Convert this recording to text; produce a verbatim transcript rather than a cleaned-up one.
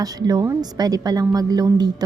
Loans. Pwede palang mag-loan dito.